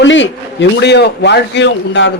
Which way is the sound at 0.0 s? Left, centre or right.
Left.